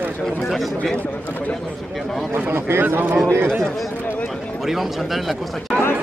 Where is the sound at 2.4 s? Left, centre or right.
Right.